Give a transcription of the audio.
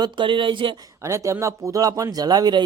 કરી રહી છે અને તેમના પૂતળા પણ જલાવી રહી.